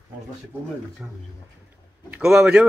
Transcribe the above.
Można się pomylić, kuźwa. Kuba, będziemy.